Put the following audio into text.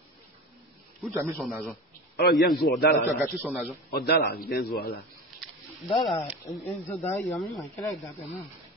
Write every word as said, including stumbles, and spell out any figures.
Où tu as mis son argent? Alors, il y a un jour, Tu as gâté son argent. Odala, il y a un jour là. Dala, nzo da yami ma kila da kama.